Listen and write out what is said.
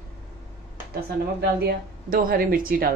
थोड़ा सा नमक डाल दिया, 2 हरी मिर्ची डाल।